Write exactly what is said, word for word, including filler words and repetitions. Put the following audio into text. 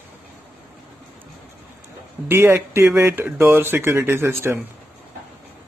Deactivate door security system.